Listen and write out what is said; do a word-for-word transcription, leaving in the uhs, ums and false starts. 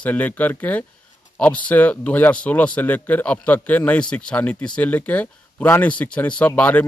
से लेकर के अब से दो हज़ार सोलह से लेकर अब तक के नई शिक्षा नीति से लेकर पुरानी शिक्षा नीति सब बारे।